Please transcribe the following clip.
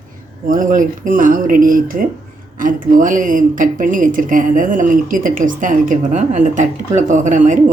ஓலை கொழுக்கட்டைக்கு மாவு ரெடி ஆகிட்டு அதுக்கு ஓலை கட் பண்ணி வச்சுருக்கேன். அதாவது நம்ம இட்லி தட்டில் வச்சு தான் அவிக்க போகிறோம். அந்த தட்டுக்குள்ளே போகிற மாதிரி.